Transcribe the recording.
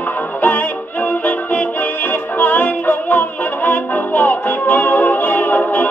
Back to the city, I'm the one that had to walk if you knew.